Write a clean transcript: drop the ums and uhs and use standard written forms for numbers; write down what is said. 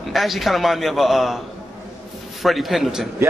Actually, kind of remind me of a Freddie Pendleton.